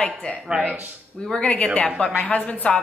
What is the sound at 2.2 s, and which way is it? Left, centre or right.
Speech, left.